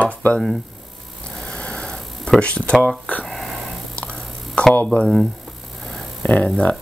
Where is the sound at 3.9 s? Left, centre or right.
Left.